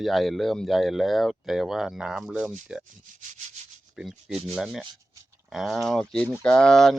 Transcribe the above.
ใหญ่เริ่มใหญ่แล้ว แต่ว่าน้ำเริ่มจะ เป็นกลิ่นแล้วเนี่ย อ้าวกินกัน